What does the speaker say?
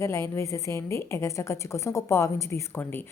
Line వేసేసేయండి. Extra ఖర్చు కోసం ఒక పావు ఇంచు తీసుకోండి.